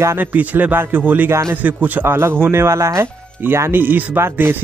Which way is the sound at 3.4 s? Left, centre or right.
Right.